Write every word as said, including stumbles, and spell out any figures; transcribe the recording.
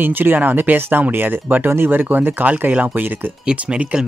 Injury ஆனால் வந்து பேச தான் முடியாது. பட் வந்து இவருக்கு வந்து கால் கையெல்லாம் போயிருக்கு. It's medical.